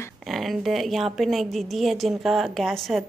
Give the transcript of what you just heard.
And यहाँ पे ना एक दीदी है जिनका गैस है।